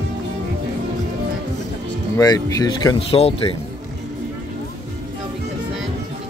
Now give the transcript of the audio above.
Wait, she's consulting. No, because then he